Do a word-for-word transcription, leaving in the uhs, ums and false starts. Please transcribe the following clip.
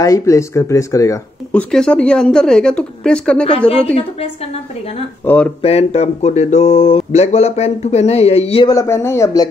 ही press कर press करेगा। उसके साथ ये अंदर रहेगा तो प्रेस करने का जरूरत ही। तो प्रेस करना पड़ेगा ना। और पैंट हमको दे दो, ब्लैक वाला पैंट पहना है या ये वाला पहनना है या ब्लैक।